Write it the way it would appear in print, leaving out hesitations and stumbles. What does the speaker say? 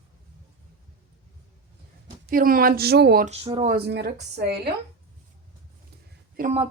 Фірма George, розмір XL. Фірма.